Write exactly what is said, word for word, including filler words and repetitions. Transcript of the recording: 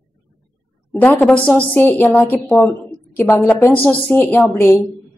Da ka ba so si ya la ki pom ki bang la pen so si ya ble.